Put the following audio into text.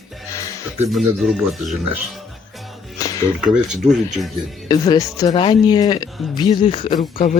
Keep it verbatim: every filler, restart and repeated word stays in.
А ти мене до роботи женеш. То рукавиці дуже інтелігентні. В ресторані білих рукавиць.